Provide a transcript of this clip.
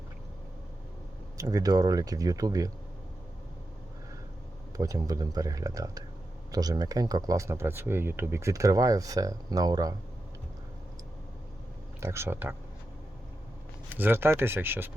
Відеоролики в Ютубі. Потім будемо переглядати. Тоже м'якенько, класно працює Ютубік. Відкриваю все на ура. Так що так. Звертайтеся, якщо сподобається.